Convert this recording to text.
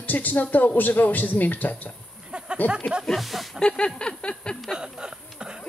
No to używało się zmiękczacza.